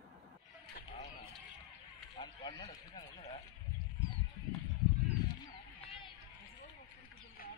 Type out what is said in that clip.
అవునా? వాడు ఉన్నాడా? శ్రీకాంత్ ఉన్నాడా?